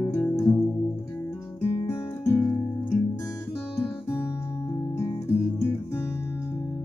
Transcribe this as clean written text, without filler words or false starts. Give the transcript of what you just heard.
(no speech)